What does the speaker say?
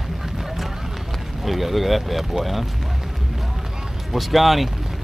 There you go. Look at that bad boy, huh? Wisconsin.